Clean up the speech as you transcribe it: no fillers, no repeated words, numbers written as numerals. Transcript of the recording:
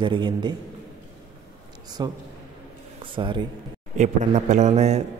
జరిగింది. సో ఒకసారి ఎప్పుడన్నా పిల్లల్ని.